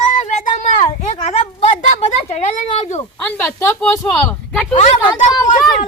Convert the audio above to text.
મેદાનમાં એક હાથે બધા બધા ચડ્યા લઈને આવજો. અને બધા પોસ વાળા. ગટુજી, બધા.